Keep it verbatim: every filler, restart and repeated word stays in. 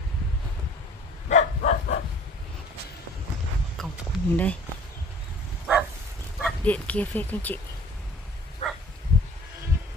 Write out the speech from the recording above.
Cổng của mình đây. Điện kia phê các anh chị.